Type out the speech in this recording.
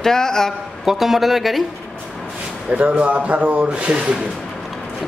এটা কত মডেলের গাড়ি? এটা হলো 18-র শেষ দিকে।